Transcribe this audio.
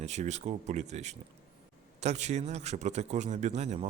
Чи військово-політичні. Так чи інакше, проте кожне об'єднання мало.